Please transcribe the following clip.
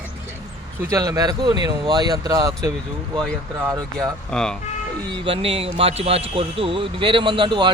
సూచనల మేరకు నేను వాయుయంత్ర ఆక్సోవిజు, వాయుయంత్ర ఆరోగ్య ఇవన్నీ మార్చి మార్చి కొడుతూ వేరే మందు అంటూ.